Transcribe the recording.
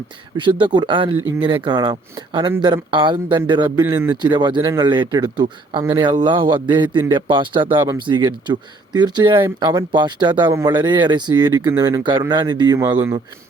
വിശുദ്ധ ഖുർആനിൽ ഇങ്ങനെ കാണാം: അനന്തരം ആദം തന്റെ റബ്ബിൽ നിന്ന് ചില വചനങ്ങൾ ഏറ്റെടുത്തു. അങ്ങനെ അള്ളാഹു അദ്ദേഹത്തിന്റെ പശ്ചാത്താപം സ്വീകരിച്ചു. തീർച്ചയായും അവൻ പശ്ചാത്താപം വളരെയേറെ സ്വീകരിക്കുന്നവനും കരുണാനിധിയുമാകുന്നു.